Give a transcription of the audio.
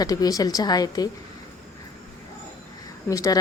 Special चहा येते. Mister.